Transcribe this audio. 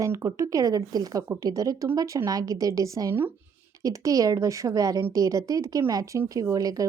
ಕೊಟ್ಟು ಕೆಳಗಡೆ ತಿಲ್ಕ ಕೊಟ್ಟಿದ್ದಾರೆ. ತುಂಬ ಚೆನ್ನಾಗಿದೆ ಡಿಸೈನು. ಇದಕ್ಕೆ 2 ವರ್ಷ ವ್ಯಾರಂಟಿ ಇರುತ್ತೆ. ಇದಕ್ಕೆ ಮ್ಯಾಚಿಂಗ್ ಕಿವೋಲೆಗಳು.